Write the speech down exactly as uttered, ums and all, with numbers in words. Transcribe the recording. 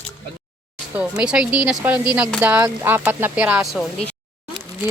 To. May sardinas pa lang dinagdag, apat na piraso. Hindi.